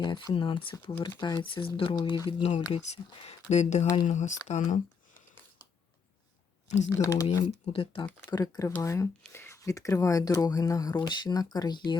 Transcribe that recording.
Фінанси повертаються, здоров'я відновлюється до ідеального стану. Здоров'я буде так, перекриваю. Відкриваю дороги на гроші, на кар'єру.